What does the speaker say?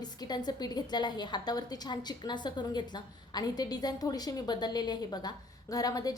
बिस्किटांचं पीठ घेतलेलं आहे, हातावरती छान चिकनासं करून घेतलं आणि इथे डिझाईन थोडीशी मी बदललेली आहे बघा. घरामध्ये.